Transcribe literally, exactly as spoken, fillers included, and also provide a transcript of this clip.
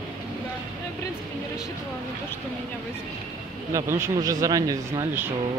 Да. Ну, я, в принципе, не рассчитывала на то, что меня возьмут. Да, потому что мы уже заранее знали, что.